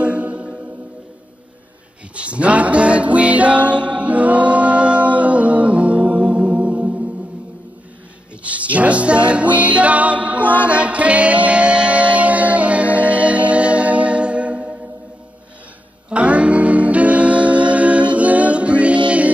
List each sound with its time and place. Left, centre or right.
0.0 s music: right
2.1 s music: right
8.5 s music: right
10.4 s music: left
10.7 s music: right
16.1 s music: right